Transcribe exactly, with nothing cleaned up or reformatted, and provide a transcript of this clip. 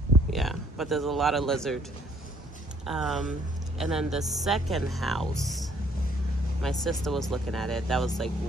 Yeah, but there's a lot of lizard. Um, and then the second house, my sister was looking at it. That was like